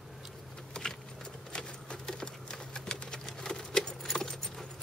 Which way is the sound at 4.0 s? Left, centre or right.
Centre.